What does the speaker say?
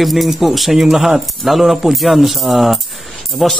Evening po sa inyong lahat, lalo na po dyan sa labas.